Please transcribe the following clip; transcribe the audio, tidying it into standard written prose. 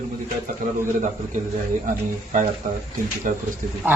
मध्ये काय तक्रार वगैरे दाखल केलेली आहे आणि काय आता त्यांची काय परिस्थिती?